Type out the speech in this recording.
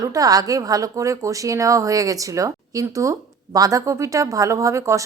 আলুটা আগে ভালো করে কষিয়ে নেওয়া হয়ে গেছিলো, কিন্তু বাঁধাকপিটা ভালোভাবে কষা।